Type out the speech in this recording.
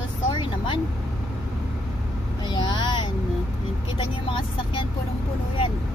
Sorry naman. Ayan. Kita niyo yung mga sasakyan, punong-puno yan.